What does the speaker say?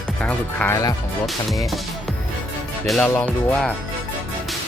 ครั้งสุดท้ายแล้วของรถคันนี้ เดี๋ยวเราลองดูว่า